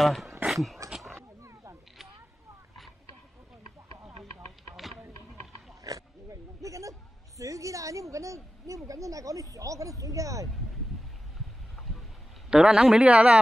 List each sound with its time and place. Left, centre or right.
0.0 s speech: centre
0.5 s dog: centre
1.4 s a sound: right
5.9 s speech: right
11.7 s a sound: centre
12.4 s speech: centre